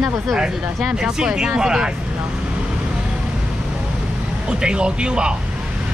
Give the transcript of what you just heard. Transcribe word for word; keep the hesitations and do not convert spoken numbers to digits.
那不是五十的，现在比较贵，现在是六十哦。有第五张无？